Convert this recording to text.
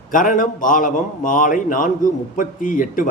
கரணம் பாலவம் மாலை 4:38.